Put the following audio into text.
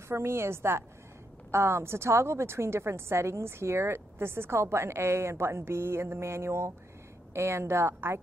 For me is that to toggle between different settings here, this is called button A and button B in the manual, and I